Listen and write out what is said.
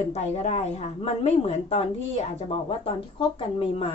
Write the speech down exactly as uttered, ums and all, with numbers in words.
นไปก็ได้ค่ะ มันไม่เหมือนตอนที่อาจจะบอกว่าตอนที่คบกันใหม่